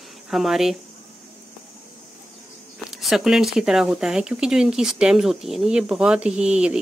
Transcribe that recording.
हमारे सकुलेंट्स की तरह होता है, क्योंकि जो इनकी स्टेम्स होती है ना, ये बहुत ही, ये